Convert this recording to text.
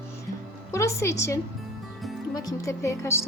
Burası için bakayım tepeye kaç